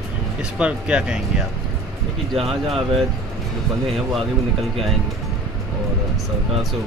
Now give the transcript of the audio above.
इस पर क्या कहेंगे आप? देखिए, जहाँ जहाँ अवैध जो बने हैं वो आगे भी निकल के आएंगे और सरकार से।